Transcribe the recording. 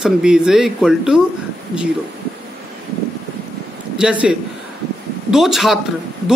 B is equal to 0। जैसे दो छात्र